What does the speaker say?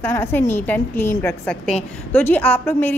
तरह से neat and clean रख सकते हैं। तो जी आप लोग मेरी